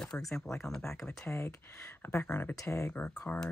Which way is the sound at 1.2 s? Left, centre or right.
Left.